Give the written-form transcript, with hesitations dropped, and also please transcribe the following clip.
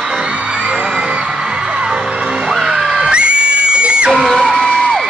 ใช่ไหม